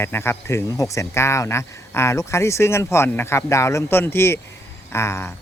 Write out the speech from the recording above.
นะครับถึง 609,000นะลูกค้าที่ซื้อเงินผ่อนนะครับดาวน์เริ่มต้นที่